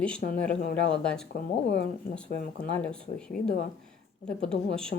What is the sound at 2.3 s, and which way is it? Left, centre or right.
Speech, left.